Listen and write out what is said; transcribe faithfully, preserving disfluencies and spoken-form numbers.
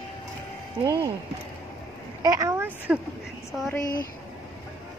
Nih. Eh, awas. Sorry.